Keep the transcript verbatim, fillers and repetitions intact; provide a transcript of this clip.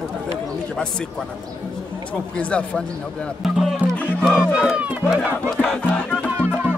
Économique basekwa na Congo. Président afandi na.